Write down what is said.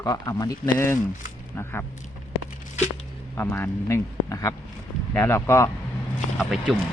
ก็เอามานิดนึงนะครับ ประมาณหนึ่งนะครับ แล้วเราก็ เอาไปจุ่ม